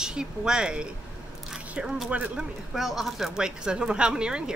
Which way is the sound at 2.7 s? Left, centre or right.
Centre.